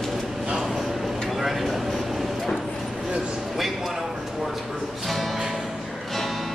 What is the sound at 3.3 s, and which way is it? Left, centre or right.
Music, centre.